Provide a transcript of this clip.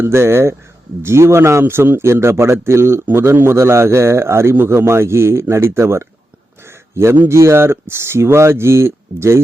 வந்த ஜீவனாம்சம் என்ற படத்தில் முதன் முதலாக அறிமுகமாகி நடித்தவர். எம்ஜிஆர், சிவாஜி, ஜெய்.